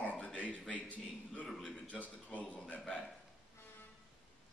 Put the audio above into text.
At the age of 18, literally with just the clothes on their back.